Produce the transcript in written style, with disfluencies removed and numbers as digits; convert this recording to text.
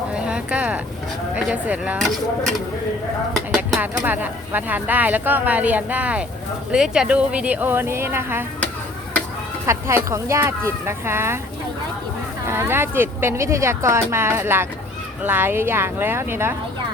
นะคะก็จะเสร็จแล้ว อยากทานก็มาทานได้แล้วก็มาเรียนได้ หรือจะดูวิดีโอนี้นะคะ ผัดไทยของย่าจิตนะคะ ไทยย่าจิตนะคะ ย่าจิตเป็นวิทยากรมาหลากหลายอย่างแล้วนี่เนาะ หลายอย่า